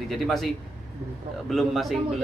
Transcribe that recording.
Jadi masih belum.